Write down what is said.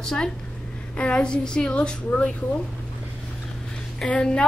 Side, and as you can see, it looks really cool. And now.